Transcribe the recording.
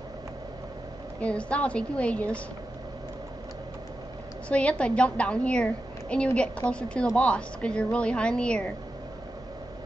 Because that'll take you ages. So you have to jump down here, and you get closer to the boss because you're really high in the air.